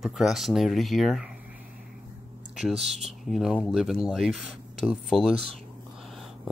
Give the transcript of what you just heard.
Procrastinator here. Just, you know, living life to the fullest.